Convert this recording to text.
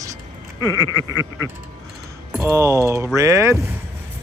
Oh, red.